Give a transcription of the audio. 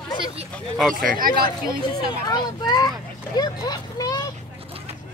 Okay. I got feelings inside my Oliver, you kicked me.